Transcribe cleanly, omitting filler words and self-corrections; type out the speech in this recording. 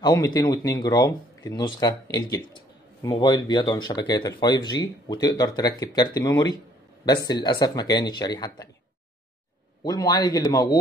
أو 202 جرام للنسخة الجلد. الموبايل بيدعم شبكات ال 5G وتقدر تركب كارت memory، بس للأسف مكان الشريحة التانية. والمعالج اللي موجود.